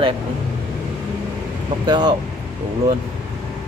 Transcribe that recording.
Đẹp, móc kéo hậu đủ luôn.